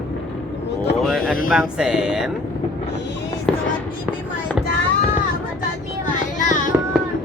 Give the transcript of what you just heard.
โอ้ยอันนั้นบางแสน นี่สวัสดีปีใหม่จ้าสวัสดีปีใหม่ล่ะ